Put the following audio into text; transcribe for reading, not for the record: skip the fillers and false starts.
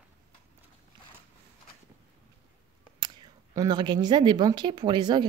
On organisa des banquets pour les ogres.